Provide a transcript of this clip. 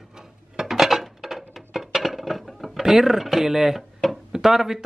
Perkele! Me tarvitaan.